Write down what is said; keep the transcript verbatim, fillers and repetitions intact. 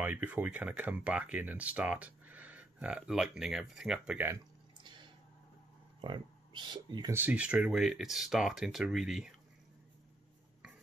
Before we kind of come back in and start uh, lightening everything up again. Right, so you can see straight away it's starting to really